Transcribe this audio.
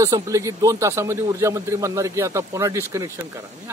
संपले की 2 तासामध्ये ऊर्जा मंत्री म्हणणार की आता पुन्हा डिस्कनेक्शन करा.